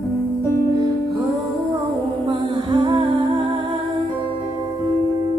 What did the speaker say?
Oh, my heart.